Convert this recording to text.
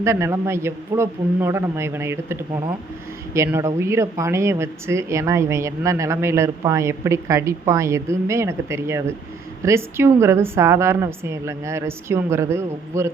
நிலமை, எவ்வளோ புண்ணோட நம்ம இவனை எடுத்துகிட்டு போனோம். என்னோடய உயிரை பணைய வச்சு, ஏன்னா இவன் என்ன நிலமையில இருப்பான், எப்படி கடிப்பான், எதுவுமே எனக்கு தெரியாது. ரெஸ்க்யூங்கிறது சாதாரண விஷயம் இல்லைங்க. ரெஸ்க்யூங்கிறது ஒவ்வொரு.